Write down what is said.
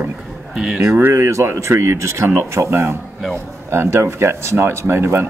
He is. He really is like the tree you just cannot chop down. No. And don't forget tonight's main event.